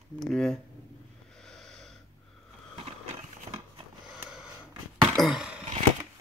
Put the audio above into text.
Yeah.